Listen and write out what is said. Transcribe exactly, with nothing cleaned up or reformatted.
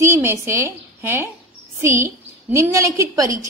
सी में से है सी, निम्नलिखित परिच्छेद।